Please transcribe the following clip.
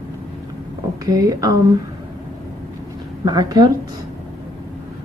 Okay، مع كرت.